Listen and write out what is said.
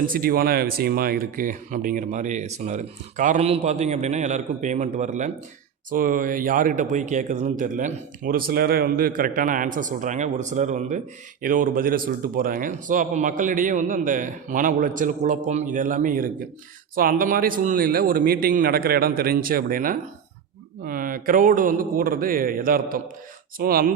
சென்சிட்டிவான விஷயமா இருக்குது அப்படிங்கிற மாதிரி சொன்னார். காரணமும் பார்த்திங்க அப்படின்னா எல்லாருக்கும் பேமெண்ட் வரல. ஸோ யார்கிட்ட போய் கேட்குறதுன்னு தெரில. ஒரு சிலர் வந்து கரெக்டான ஆன்சர் சொல்கிறாங்க, ஒரு சிலர் வந்து ஏதோ ஒரு பதிலை சொல்லிட்டு போகிறாங்க. ஸோ அப்போ மக்களிடையே வந்து அந்த மன உளைச்சல், குழப்பம் இதெல்லாமே இருக்குது. ஸோ அந்த மாதிரி சூழ்நிலையில் ஒரு மீட்டிங் நடக்கிற இடம் தெரிஞ்சிச்சு அப்படின்னா க்ரௌடு வந்து கூடுறது எதார்த்தம். ஸோ அந்த.